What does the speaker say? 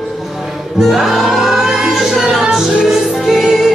Dajże nam wszystkim.